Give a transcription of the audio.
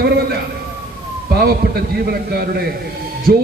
സമരമല്ല, പാവപ്പെട്ട ജീവനക്കാരുടെ.